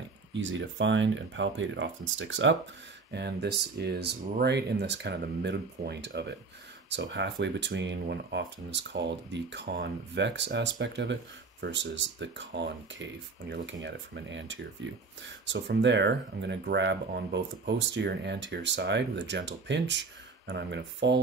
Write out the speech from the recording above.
Easy to find and palpate, it often sticks up, and this is right in this kind of the midpoint of it. So halfway between what often is called the convex aspect of it versus the concave when you're looking at it from an anterior view. So from there, I'm going to grab on both the posterior and anterior side with a gentle pinch, and I'm going to follow